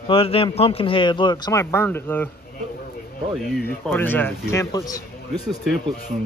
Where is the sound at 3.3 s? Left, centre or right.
Centre.